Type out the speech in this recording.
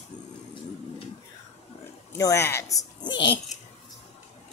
No ads.